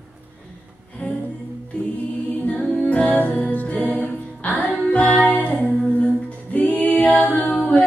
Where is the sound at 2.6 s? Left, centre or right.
Centre.